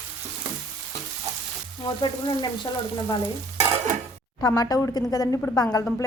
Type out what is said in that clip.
మూత పెట్టుకుని 2 నిమిషాలు ఉడకనివ్వాలి. టమాటా ఉడికింది కదండి. ఇప్పుడు బంగాళదుంపలు.